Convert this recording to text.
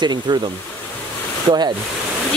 Sitting through them. Go ahead.